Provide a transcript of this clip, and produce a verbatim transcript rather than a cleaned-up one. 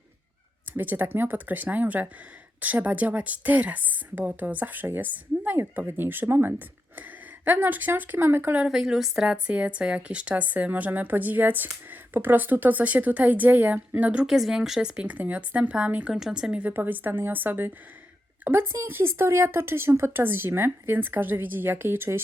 Wiecie, tak miło podkreślają, że trzeba działać teraz, bo to zawsze jest najodpowiedniejszy moment. Wewnątrz książki mamy kolorowe ilustracje, co jakiś czas możemy podziwiać po prostu to, co się tutaj dzieje. No, druk jest większy, z pięknymi odstępami kończącymi wypowiedź danej osoby. Obecnie historia toczy się podczas zimy, więc każdy widzi, jakiej czyjejś.